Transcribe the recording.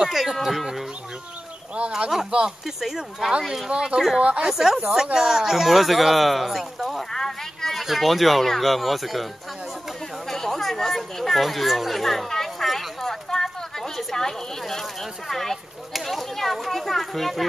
勁喎！冇喐冇喐冇喐。哇！咬住唔放，佢死都唔放。咬住唔放，肚餓啊！哎呀，食咗㗎。佢冇得食㗎。食唔到啊！佢綁住個喉嚨㗎，冇得食㗎。佢綁住冇得食㗎。綁住個喉嚨㗎。綁住食唔到。佢。